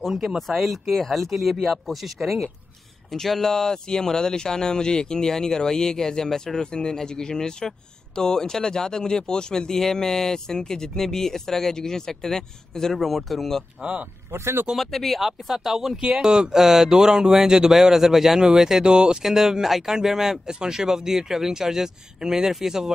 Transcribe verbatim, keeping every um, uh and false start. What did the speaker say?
उनके मसाइल के हल के लिए भी आप कोशिश करेंगे? इंशाअल्लाह। सी एम मुराद अली शाह ने मुझे यकीन दहानी करवाई है कि as ambassador of Sindh education minister, तो इंशाअल्लाह जहाँ तक मुझे पोस्ट मिलती है, मैं सिंध के जितने भी इस तरह के एजुकेशन सेक्टर हैं, मैं ज़रूर प्रमोट करूँगा। हाँ, और सिंध हुकूमत ने भी आपके साथ तआवुन किया है? तो दो राउंड हुए हैं जो दुबई और अजरबैजान में हुए थे, तो उसके अंदर I can't bear my sponsorship of the travelling charges and मेरे फीस ऑफ।